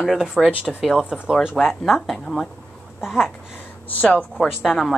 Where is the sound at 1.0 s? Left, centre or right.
Centre.